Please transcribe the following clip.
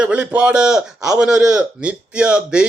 വെളിപ്പാട് അവനൊരു നിത്യ.